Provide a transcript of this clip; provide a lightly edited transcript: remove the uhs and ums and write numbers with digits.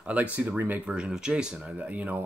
I'd like to see the remake version of Jason.